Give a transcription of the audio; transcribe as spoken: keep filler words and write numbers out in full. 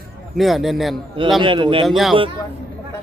เนื้อแน่นๆลำตัวยาว เบิก